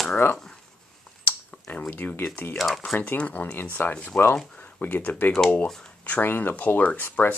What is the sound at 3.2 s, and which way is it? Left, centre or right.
Speech, left.